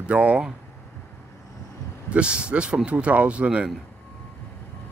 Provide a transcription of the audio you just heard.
Door. This from 2000 and.